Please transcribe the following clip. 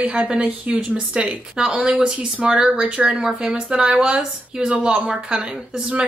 Had been a huge mistake. Not only was he smarter, richer, and more famous than I was, he was a lot more cunning. This is my